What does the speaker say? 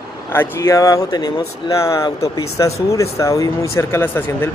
Allí abajo tenemos la autopista sur, está hoy muy cerca la estación del